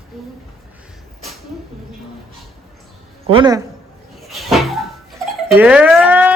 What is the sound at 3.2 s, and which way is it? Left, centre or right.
Speech, centre.